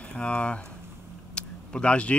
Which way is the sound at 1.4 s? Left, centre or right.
Centre.